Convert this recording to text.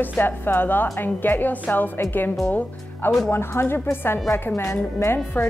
A step further and get yourself a gimbal. I would 100% recommend Manfrotto.